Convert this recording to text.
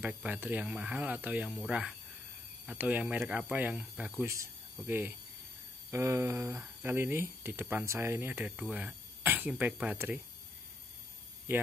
Impact baterai yang mahal atau yang murah, atau yang merek apa yang bagus. Oke, kali ini di depan saya ini ada dua impact baterai.